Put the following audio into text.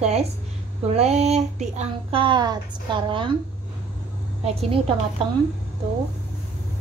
Guys, boleh diangkat sekarang. Kayak gini udah mateng tuh.